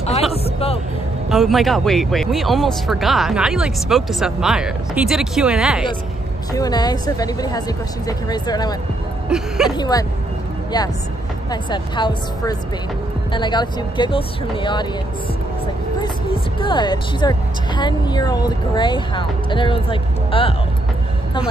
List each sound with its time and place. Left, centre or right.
0.3 s a sound: left
1.3 s speech: centre
6.5 s speech: centre
9.3 s speech: centre
9.7 s speech: centre
11.5 s speech: centre
16.5 s speech: centre